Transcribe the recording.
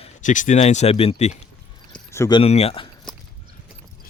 69, 70. So ganun nga.